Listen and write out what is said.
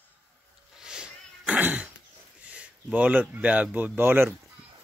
Bowler.